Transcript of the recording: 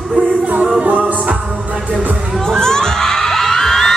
With the walls, I don't like it when he walks.